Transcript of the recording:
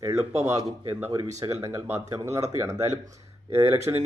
എളുപ്പമാകും എന്ന ഒരു വിശകലനങ്ങൾ മാധ്യമങ്ങൾ നടത്തുകയാണ്. എന്തായാലും ഇലക്ഷൻ.